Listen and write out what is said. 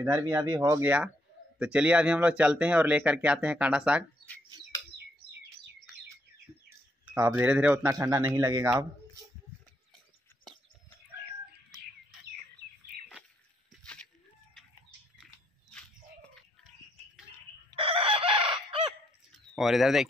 इधर भी अभी हो गया। तो चलिए अभी हम लोग चलते हैं और लेकर के आते हैं कांटा साग। अब धीरे धीरे उतना ठंडा नहीं लगेगा अब। और इधर देख।